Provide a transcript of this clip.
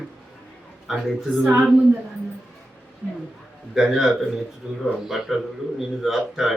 ఆ నెత్తి చూడు, గంజా నెత్తి చూడు, ఆ బట్టలు చూడు, నిన్ను దాపుతాడు.